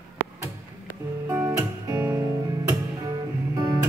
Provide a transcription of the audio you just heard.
(no speech)